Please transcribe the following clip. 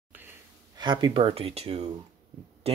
Happy birthday to.